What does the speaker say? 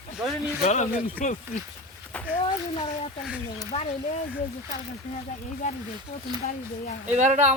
ধরে নিয়ে। বাড়ি হলে যে যে তাল গাছ দেখা যায়, এই বাড়ি দেয়, প্রথম বাড়ি দেয়। এই ধারাটা।